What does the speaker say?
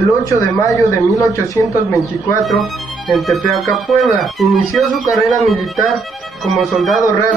El 8 de mayo de 1824 en Tepeaca, Puebla. Inició su carrera militar como soldado raso.